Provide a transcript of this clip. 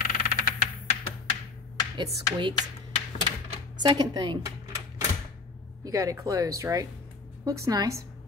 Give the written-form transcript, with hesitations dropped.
It squeaks. Second thing, you got it closed, right? Looks nice.